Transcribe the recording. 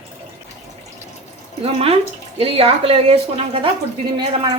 ఇగమ్మా ఇలా ఈ ఆకులు వేసుకున్నాం కదా, ఇప్పుడు దీని మీద మనం.